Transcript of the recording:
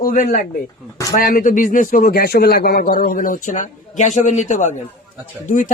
Oven লাগবে, ভাই আমি তো বিজনেস করবো, গ্যাস ওভেন লাগবে, আমার ঘরের ওভেন হচ্ছে না, গ্যাস ওভেন নিতে পারবেন। দুই।